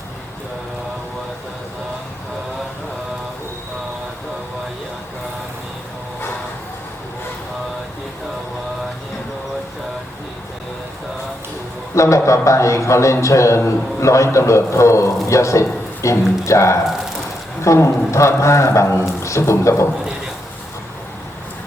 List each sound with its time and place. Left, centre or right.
11.9 s a man's voice: left